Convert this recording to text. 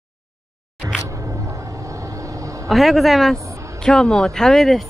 おはようございます。今日も田植えです。